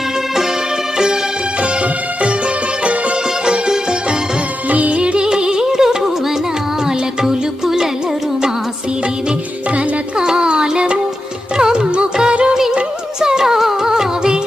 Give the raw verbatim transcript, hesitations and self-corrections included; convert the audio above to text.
ఏడేడు భువనాల కులుకులలరు మా సిరివే, కలకాలము మమ్ము కరుణించరావే.